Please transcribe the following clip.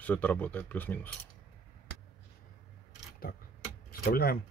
Все это работает плюс-минус. Так, вставляем.